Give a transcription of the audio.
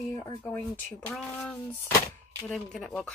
We are going to bronze, and I'm gonna, well,